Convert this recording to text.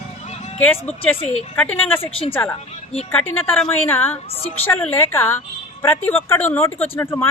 Case book చేసి కఠినంగా శిక్షించాల. ఈ కఠినతరమైన శిక్షలు లేక ప్రతి ఒక్కడు నోటికొచ్చినట్లు.